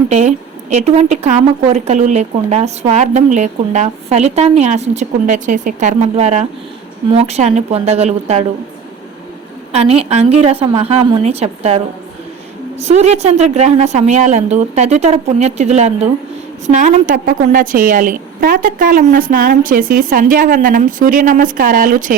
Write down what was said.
అంటే ఎటువంటి కామ కోరికలు లేకుండా, స్వార్థం లేకుండా, ఫలితాన్ని ఆశించకుండా చేసే కర్మ ద్వారా మోక్షాన్ని పొందగలుగుతాడు అని అంగిరస మహాముని చెప్తారు. సూర్యచంద్ర గ్రహణ సమయాలందు తదితర పుణ్యతిథులందు స్నానం తప్పకుండా చేయాలి. ప్రాతకాలమున స్నానం చేసి సంధ్యావందనం, సూర్య నమస్కారాలు.